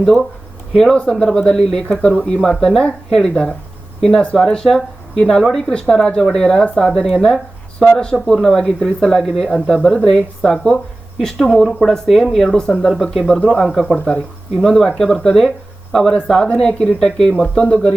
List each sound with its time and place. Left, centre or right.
0.0 s speech: centre